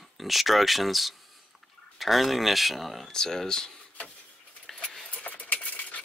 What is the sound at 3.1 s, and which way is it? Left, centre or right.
Speech, centre.